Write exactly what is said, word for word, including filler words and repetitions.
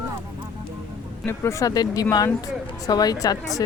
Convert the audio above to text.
মানে প্রসাদের ডিমান্ড সবাই চাচ্ছে।